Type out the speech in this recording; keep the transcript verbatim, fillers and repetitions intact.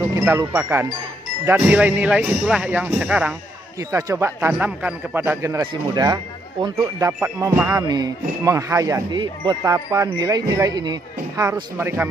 Kita lupakan. Dan nilai-nilai itulah yang sekarang kita coba tanamkan kepada generasi muda untuk dapat memahami, menghayati betapa nilai-nilai ini harus mereka.